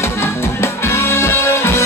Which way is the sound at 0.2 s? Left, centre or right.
Left.